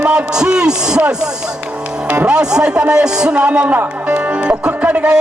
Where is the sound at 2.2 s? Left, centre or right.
Centre.